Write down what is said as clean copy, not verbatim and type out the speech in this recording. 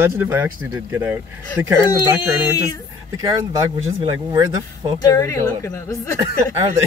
Imagine if I actually did get out. The car in the background would just, the car in the back would just be like, where the fuck are they going? Looking at us. Are they?